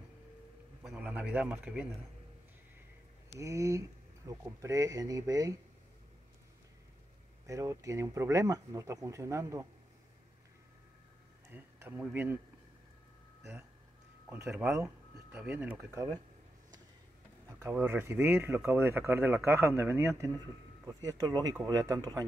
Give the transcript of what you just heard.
Bueno, la Navidad más que viene, ¿verdad? Y lo compré en eBay, pero tiene un problema, no está funcionando. Está muy bien, ¿verdad?, conservado, está bien en lo que cabe. Acabo de recibir, lo acabo de sacar de la caja donde venía. Tiene sus, pues sí, esto es lógico, ya tantos años.